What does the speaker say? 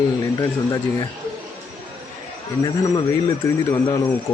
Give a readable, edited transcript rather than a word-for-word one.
Entrance வந்தாச்சுங்க. என்ன தான் நம்ம வெயிலில் திரிஞ்சிட்டு வந்தாலும்.